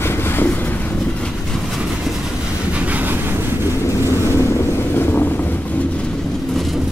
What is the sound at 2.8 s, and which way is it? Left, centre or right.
Vehicle, right.